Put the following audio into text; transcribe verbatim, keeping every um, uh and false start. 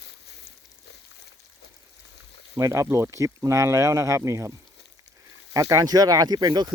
ไม่ได้อัปโหลดคลิปนานแล้วนะครับนี่ครับ อาการเชื้อราที่เป็นก็คือ